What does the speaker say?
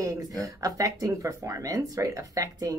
Affecting performance, right? Affecting